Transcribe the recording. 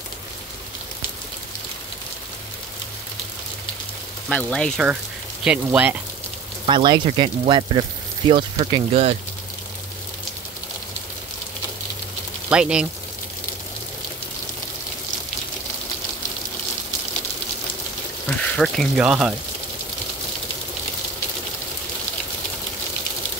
My legs are getting wet. My legs are getting wet, but it feels freaking good. Lightning. My freaking god.